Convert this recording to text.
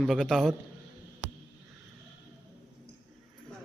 बघत आहोत.